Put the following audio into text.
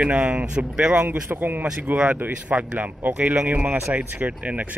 Pero ang gusto kong masigurado is fog lamp. Okay lang yung mga side skirt and